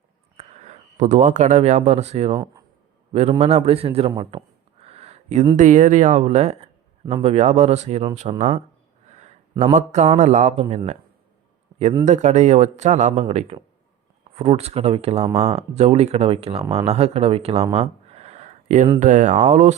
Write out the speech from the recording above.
பொதுவாக கடை வியாபாரம் செய்கிறோம், வெறுமனே அப்படியே செஞ்சிட மாட்டோம். இந்த ஏரியாவில் நம்ம வியாபாரம் செய்கிறோன்னு சொன்னால் நமக்கான லாபம் என்ன, எந்த கடையை வச்சா லாபம் கிடைக்கும், ஃப்ரூட்ஸ் கடை வைக்கலாமா, ஜவுளி கடை வைக்கலாமா, நகை கடை வைக்கலாமா என்ற ஆலோசனை.